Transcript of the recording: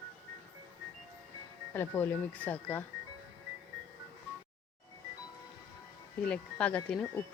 നല്ലപോലെ മിക്സാക്കുക. ഇതിലേക്ക് പാകത്തിന് ഉപ്പ്.